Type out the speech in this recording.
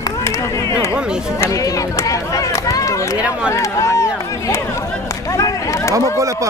No, vos me dijiste a mí que no voy tarde. Que volviéramos a la normalidad. Vamos con la.